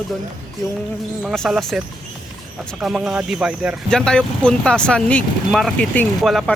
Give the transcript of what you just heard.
Doon, yung mga salaset at saka mga divider. Diyan tayo pupunta sa NIG Marketing. Wala pa.